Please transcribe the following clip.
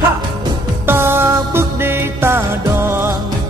Ta bước đi ta đoàn.